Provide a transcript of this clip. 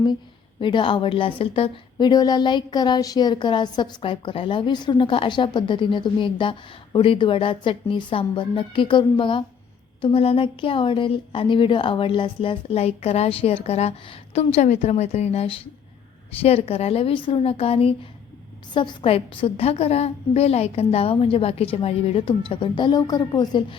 Video आवडला असेल तर व्हिडिओला लाईक करा, शेअर करा, सबस्क्राईब करायला विसरू नका. अशा पद्धतीने तुम्ही एकदा उडीद वडा, चटणी, सांबर नक्की करून बघा, तुम्हाला नक्की आवडेल. आणि व्हिडिओ आवडला असल्यास लाईक करा, शेअर करा, तुमच्या मित्रमैत्रिणींना शेअर करायला विसरू नका आणि सबस्क्राईबसुद्धा करा. बेल आयकन दाबा, म्हणजे बाकीचे माझे व्हिडिओ तुमच्यापर्यंत लवकर पोहोचेल.